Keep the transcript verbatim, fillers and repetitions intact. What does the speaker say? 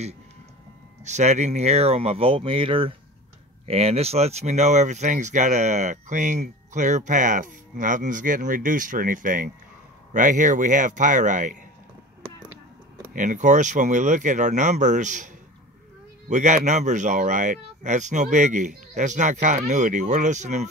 Setting here on my voltmeter, and this lets me know everything's got a clean, clear path. Nothing's getting reduced or anything. Right here we have pyrite. And of course, when we look at our numbers, we got numbers all right. That's no biggie. That's not continuity. We're listening.